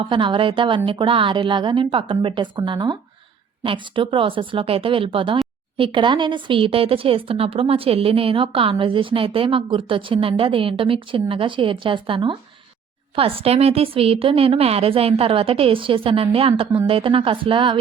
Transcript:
Half an hour అయితే అవన్నీ కూడా ఆరేలాగా నేను పక్కన పెట్టేసుకున్నాను. నెక్స్ట్ ప్రాసెస్లోకి అయితే వెళ్ళిపోదాం. ఇక్కడ నేను స్వీట్ అయితే చేస్తున్నప్పుడు మా చెల్లి నేను ఒక కాన్వర్జేషన్ అయితే మాకు గుర్తొచ్చిందండి. అదేంటో మీకు చిన్నగా షేర్ చేస్తాను. ఫస్ట్ టైం అయితే ఈ స్వీట్ నేను మ్యారేజ్ అయిన తర్వాత టేస్ట్ చేశానండి. అంతకుముందు అయితే నాకు అసలు